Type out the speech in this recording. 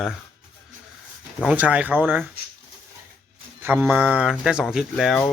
น้องชายเขานะ ทำมาได้2 อาทิตย์แล้ว